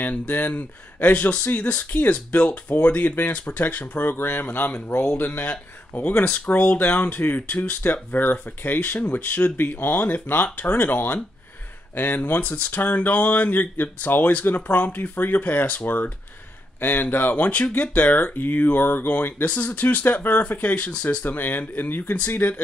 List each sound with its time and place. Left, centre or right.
0.3 s speech: left
12.2 s speech: left